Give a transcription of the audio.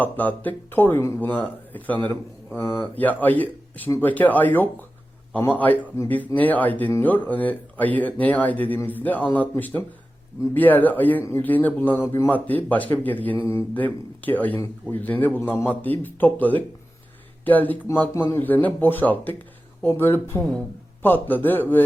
Patlattık. Toryum buna sanırım. Ya ayı, şimdi bir kere ay yok ama ay, biz neye ay deniliyor? Hani ayı neye ay dediğimizi de anlatmıştım. Bir yerde ayın yüzeyinde bulunan o bir maddeyi, başka bir gezegenindeki ayın o yüzeyinde bulunan maddeyi biz topladık. Geldik magmanın üzerine boşalttık. O böyle patladı ve